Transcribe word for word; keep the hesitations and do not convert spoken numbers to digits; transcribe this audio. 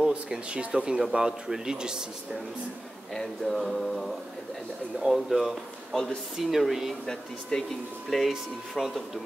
Mosque, and she's talking about religious systems and, uh, and, and, and all the all the scenery that is taking place in front of the.